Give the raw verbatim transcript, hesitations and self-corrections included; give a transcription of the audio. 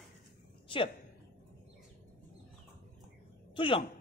시작. 투정.